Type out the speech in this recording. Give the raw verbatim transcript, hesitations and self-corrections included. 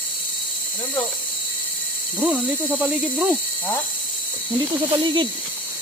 Ano yun, bro? Bro, nandito sa paligid, bro. Ha? Nandito sa paligid.